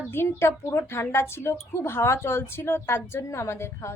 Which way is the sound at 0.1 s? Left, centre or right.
Left.